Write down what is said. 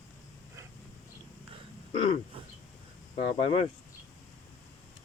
Mga farmers.